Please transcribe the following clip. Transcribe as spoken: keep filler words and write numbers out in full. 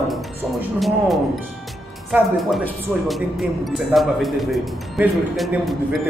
Somos nós. Sabe quantas pessoas não têm tempo de sentar para ver T V? Mesmo que têm tempo de ver T V.